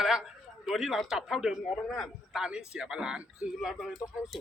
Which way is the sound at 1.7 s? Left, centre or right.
Centre.